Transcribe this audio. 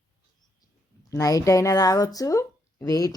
Night అయినా తాగొచ్చు, wait.